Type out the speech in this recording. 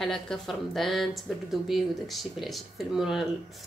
بحال هكا في رمضان تبردوا به وداكشي في العشاء في.